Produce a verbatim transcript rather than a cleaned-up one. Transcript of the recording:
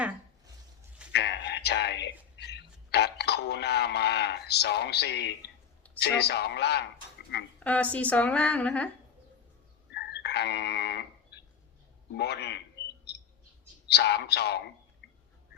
อ่าใช่ ตัดคู่หน้ามาสองสี่ สี่สองล่างอืม เอ่อสี่สองล่างนะคะ ข้าง บน สามสอง